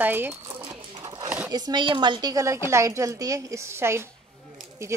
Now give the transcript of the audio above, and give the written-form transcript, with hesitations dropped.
ये इसमें ये मल्टी कलर की लाइट जलती है इस साइड।